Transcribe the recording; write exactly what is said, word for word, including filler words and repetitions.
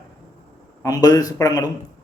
അമ്പത് പടങ്ങളും.